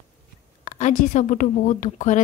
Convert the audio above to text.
ଆଜି ସବୁଠୁ ବହୁତ ଦୁଃଖର।